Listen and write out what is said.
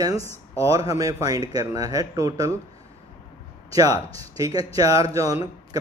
और हमें फाइंड करना है टोटल चार्ज, ठीक है, चार्ज ऑन।